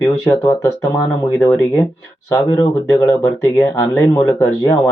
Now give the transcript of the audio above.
PUC ಅಥವಾ ತತ್ಸಮಾನ ಮುಗಿದವರಿಗೆ ಸಾವಿರ ಹುದ್ದೆಗಳ ಭರ್ತಿಗೆ ಆನ್ಲೈನ್ ಮೂಲಕ ಅರ್ಜಿ ಆಹ್ವಾನ.